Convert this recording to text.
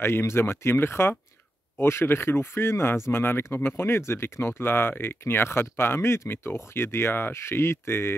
האם זה מתאים לך? או שלחילופין ההזמנה לקנות מכונית זה לקנות לה קנייה חד פעמית מתוך ידיעה שהיא.